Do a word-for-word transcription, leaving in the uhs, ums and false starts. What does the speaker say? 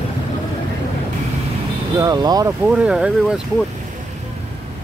There are a lot of food here. Everywhere's food.